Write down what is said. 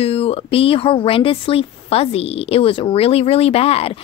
To be horrendously fuzzy. It was really, really bad.